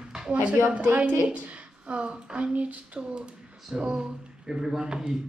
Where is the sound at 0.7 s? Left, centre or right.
Right.